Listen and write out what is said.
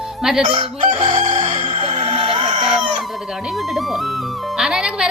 மற்றது வீடு நிற்க வேணும் அவர் கட்டாயமான்றதுக்காண்டி விட்டுட்டு போறோம். ஆனா எனக்கு.